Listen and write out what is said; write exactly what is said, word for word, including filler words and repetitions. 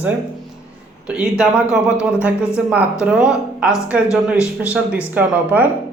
তো ঈদ ধামাকা অফার তোমাদের থাকতেছে মাত্র আজকের জন্য special discount offer.